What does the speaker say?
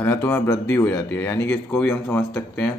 घनत्व में वृद्धि हो जाती है, यानी कि इसको भी हम समझ सकते हैं।